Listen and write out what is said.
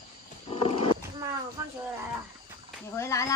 妈，我放学回来了。你回来了。